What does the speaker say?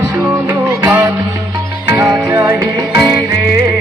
শুনু পাখি না চাহি ফিরে।